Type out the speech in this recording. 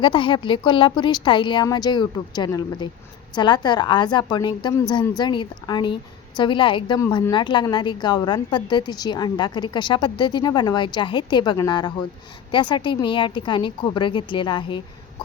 स्वागत आहे आपले कोल्हापुरी स्टाईल या माझ्या यूट्यूब चॅनलमध्ये. चला तर आज आपण एकदम झणझणीत आणि चवीला एकदम भन्नाट लागणारी गावरान पद्धतीची अंडाकरी कशा पद्धतीने बनवायची आहे ते बघणार आहोत. त्यासाठी मी या ठिकाणी खोबरं घेतलेलं आहे.